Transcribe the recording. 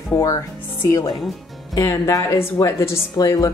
For sealing. And that is what the display looks